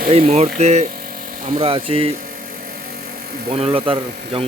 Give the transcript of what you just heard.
এই মুহূর্তে আমরা আছি বনলতার জঙ্গল।